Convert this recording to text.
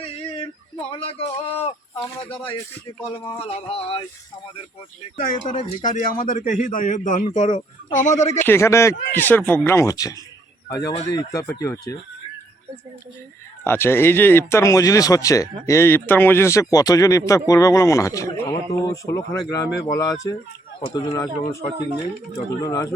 মওলা গো, আমরা যারা এসেছি কলমাওয়ালা ভাই, আমাদের প্রত্যেক হিদায়তের ভিখারি, আমাদেরকে হিদায়ত দান করো আমাদেরকে। এখানে কিসের প্রোগ্রাম হচ্ছে? আজ আমাদের ইফতার পার্টি হচ্ছে। আচ্ছা, এই যে ইফতার মজলিস হচ্ছে, এই ইফতার মজলিসে কতজন ইফতার করবে বলে মনে হচ্ছে? আমার তো 16খানা গ্রামে বলা আছে, কতজন আসবে এখন সঠিক নেই, যতজন আসবে।